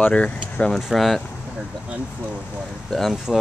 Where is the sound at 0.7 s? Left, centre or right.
Centre.